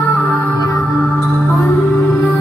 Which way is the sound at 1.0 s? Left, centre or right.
Centre.